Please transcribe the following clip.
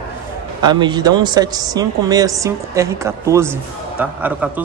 A medida 17565R14, tá? Aro 14.